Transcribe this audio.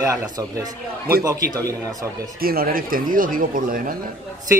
La sorpresa. Muy poquito vienen las sorpresas. ¿Tienen horario extendidos, digo, por la demanda? Sí.